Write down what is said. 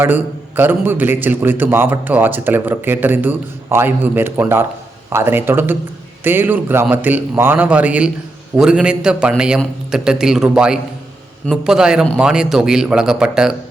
கரும்பு விளைச்சல் குறித்து மாவட்ட ஆட்சித்தலைவர் கேட்டறிந்து ஆய்வு மேற்கொண்டார். அதனைத் தொடர்ந்து தேலூர் கிராமத்தில் மானவாரியில் ஒருங்கிணைந்த பண்ணையம் திட்டத்தில் ரூபாய் 30,000 மானியத் தொகையில் வழங்கப்பட்ட